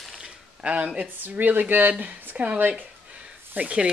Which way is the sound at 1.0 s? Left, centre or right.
Right.